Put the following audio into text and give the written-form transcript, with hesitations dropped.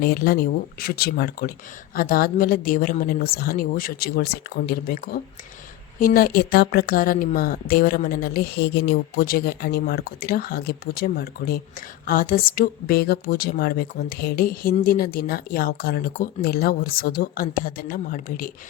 ಎಲ್ಲ ನೀವು ಶುಚಿ ಮಾಡ್ಕೊಳ್ಳಿ. ಅದಾದಮೇಲೆ ದೇವರ ಮನೆಯೂ ಸಹ ನೀವು ಶುಚಿಗೊಳಿಸಿಟ್ಕೊಂಡಿರಬೇಕು. ಇನ್ನು ಯಥಾ ಪ್ರಕಾರ ನಿಮ್ಮ ದೇವರ ಮನೆಯಲ್ಲಿ ಹೇಗೆ ನೀವು ಪೂಜೆಗೆ ಅಣಿ ಮಾಡ್ಕೋತೀರ ಹಾಗೆ ಪೂಜೆ ಮಾಡ್ಕೊಳ್ಳಿ. ಆದಷ್ಟು ಬೇಗ ಪೂಜೆ ಮಾಡಬೇಕು ಅಂತ ಹೇಳಿ ಹಿಂದಿನ ದಿನ ಯಾವ ಕಾರಣಕ್ಕೂ ನೆಲ ಒರೆಸೋದು ಅಂತಹದನ್ನು ಮಾಡಬೇಡಿ.